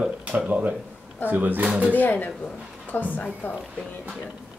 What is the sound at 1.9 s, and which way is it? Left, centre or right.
Speech, left.